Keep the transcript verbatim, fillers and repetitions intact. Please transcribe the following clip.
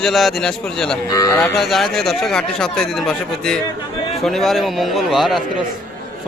জেলা, দিনাজপুর জেলা। আর আপনারা জানেন থেকে দর্শক, হাটটি সপ্তাহে দুদিন বসে, প্রতি শনিবার এবং মঙ্গলবার। আজকের।